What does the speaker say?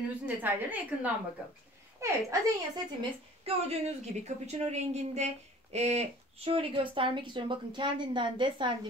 Ürünümüzün detaylarına yakından bakalım. Evet, Adenia setimiz gördüğünüz gibi cappuccino renginde. Şöyle göstermek istiyorum. Bakın kendinden desenli.